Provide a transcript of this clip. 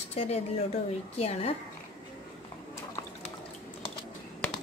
Mixture ഇതിലോട്ട് ഒഴിക്കുകയാണ്.